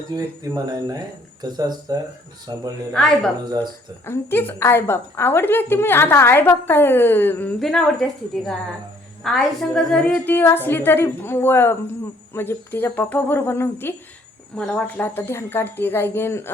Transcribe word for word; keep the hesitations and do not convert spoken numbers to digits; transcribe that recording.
ती व्यक्ती म्हणाय नाही, कसं असतं सांभाळलेलं आई बाप. आपणच असतं. आणि तीच आईबाप आवडती व्यक्ती म्हणजे आता आईबाप काय अं, बिनावडती असते ती का? आई संग जरी ती असली तरी व- म्हणजे तिच्या पप्पा बरोबर नव्हती. मला वाटलं आता ध्यान काढते काय घेऊन.